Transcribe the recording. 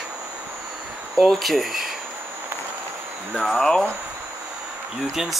Okay, now you can